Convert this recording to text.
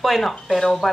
Bueno, pero